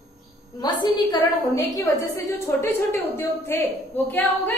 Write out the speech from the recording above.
मशीनीकरण होने की वजह से जो छोटे छोटे उद्योग थे वो क्या हो गए?